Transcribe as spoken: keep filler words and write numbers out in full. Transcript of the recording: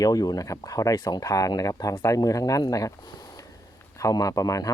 ยวอยู่นะครับ เข้าได้สองทางนะครับ ทางซ้ายมือทั้งนั้นนะครับ เข้ามาประมาณ